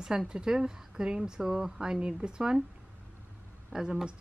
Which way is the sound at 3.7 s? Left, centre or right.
Centre.